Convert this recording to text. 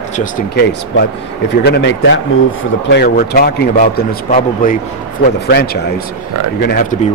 just in case. But if you're going to make that move for the player we're talking about, then it's probably for the franchise. Right. You're going to have to be